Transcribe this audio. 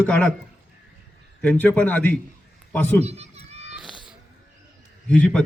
काळात त्यांचे पण आधीपासून ही जी.